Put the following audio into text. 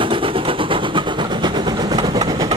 (no speech)